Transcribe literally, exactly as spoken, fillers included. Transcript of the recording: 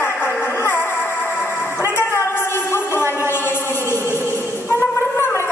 Pernah. Mereka terlalu sibuk dengan dunianya sendiri. Mana pernah mereka.